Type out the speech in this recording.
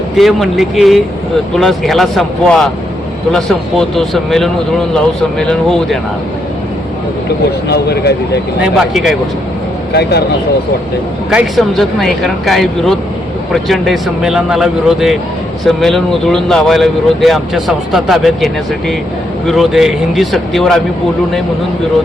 ते म्हणले की तुला ह्याला संपवा, तुला संपवतो, संमेलन उधळून लावू, संमेलन होऊ देणार. कुठं घोषणा वगैरे काय दिल्या किंवा नाही, बाकी काय गोष्ट. काय कारण असावं असं वाटतंय? काही समजत नाही, कारण काय विरोध प्रचंड आहे, संमेलनाला विरोध आहे, संमेलन उधळून लावायला विरोध आहे, आमच्या संस्था ताब्यात घेण्यासाठी विरोध आहे, हिंदी सक्तीवर आम्ही बोलू नये म्हणून विरोध.